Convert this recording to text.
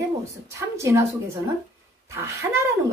모습, 참 진화 속에서는 다 하나라는.